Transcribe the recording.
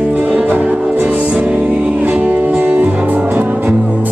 About to sing.